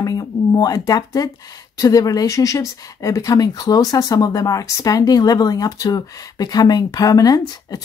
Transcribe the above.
More adapted to their relationships, becoming closer. Some of them are expanding, leveling up to becoming permanent.